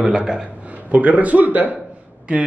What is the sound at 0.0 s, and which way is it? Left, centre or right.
Speech, centre.